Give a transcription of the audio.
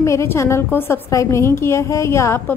मेरे चैनल को सब्सक्राइब नहीं किया है या आप